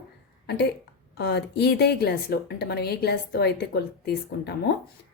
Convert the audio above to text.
అంటే ఇదే గ్లాస్లో, అంటే మనం ఏ గ్లాస్తో అయితే కొలత తీసుకుంటామో.